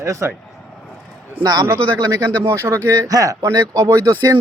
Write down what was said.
SI. না, আমরা তো দেখলাম এখান থেকে মহাসড়কে অনেক অবৈধ।